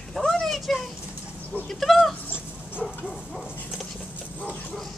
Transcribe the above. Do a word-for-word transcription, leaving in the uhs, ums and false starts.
Come on, A J. Get the ball.